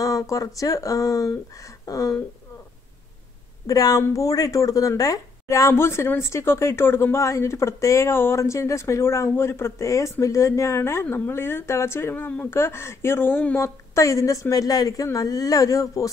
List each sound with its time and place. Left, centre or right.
0.0 s a sound: left
0.6 s speech: left
3.6 s a woman's voice: left
5.7 s a woman's voice: left
13.6 s speech: left